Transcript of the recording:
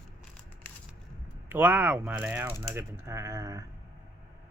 ว้าว มาแล้วน่าจะเป็น RR